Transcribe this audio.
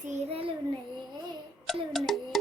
చీరలు ఉన్నాయే, ఉన్నాయే.